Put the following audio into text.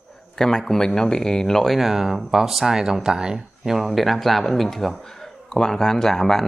Cái mạch của mình nó bị lỗi là báo sai dòng tải, nhưng mà điện áp ra vẫn bình thường. Các bạn khán giả bạn.